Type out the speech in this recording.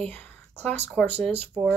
Class courses for